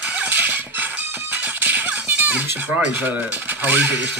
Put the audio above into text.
You'd be surprised at how easy it is to